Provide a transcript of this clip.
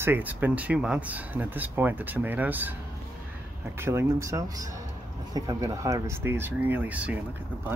See, it's been 2 months, and at this point the tomatoes are killing themselves. I think I'm gonna harvest these really soon. Look at the bunch.